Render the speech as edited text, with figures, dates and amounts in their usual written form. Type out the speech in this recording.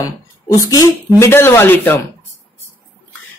उसकी मिडल वाली टर्म।